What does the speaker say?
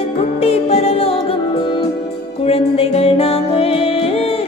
குட்டி பரலோகம். குழந்தைகள் நாங்கள்.